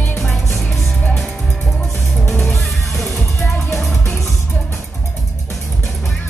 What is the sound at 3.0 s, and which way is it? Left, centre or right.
Music, centre.